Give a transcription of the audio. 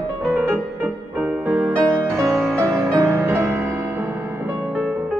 (no speech)